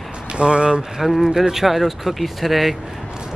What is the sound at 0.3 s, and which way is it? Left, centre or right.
Speech, right.